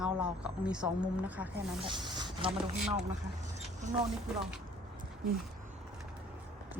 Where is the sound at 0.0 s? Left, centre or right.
Centre.